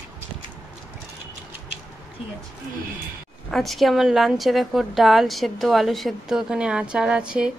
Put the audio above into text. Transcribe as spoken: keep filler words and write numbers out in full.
ঠিক আছে। আজকে আমার লাঞ্চে দেখো ডাল সেদ্ধ, আলু সেদ্ধ, এখানে আচার আছে।